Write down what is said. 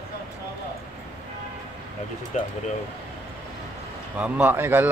Lagi sedap pada Mamaknya galak.